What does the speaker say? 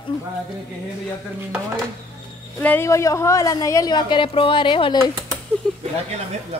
Van a creer que Henry ya terminó, ¿eh? Le digo yo, joder, la Nayeli va a querer probar eso, le digo. Mira que la